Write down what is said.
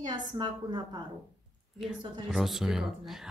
Smaku naparu. Więc to też jest Rozumiem. Wygodne.